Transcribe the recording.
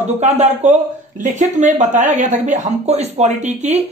दुकानदार को लिखित में बताया गया था कि भाई हमको इस क्वालिटी की